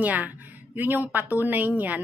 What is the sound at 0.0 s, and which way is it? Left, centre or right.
A woman's voice, right.